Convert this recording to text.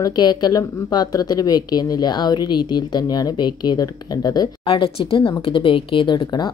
നമ്മൾ കേക്കെല്ലാം പാത്രത്തിൽ ബേക്ക് ചെയ്യുന്നില്ല, ആ ഒരു രീതിയിൽ തന്നെയാണ് ബേക്ക് ചെയ്തെടുക്കേണ്ടത്. അടച്ചിട്ട് നമുക്കിത് ബേക്ക് ചെയ്തെടുക്കണം.